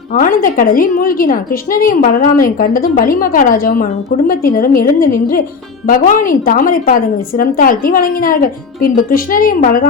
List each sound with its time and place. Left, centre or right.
0.1 s a woman's voice: left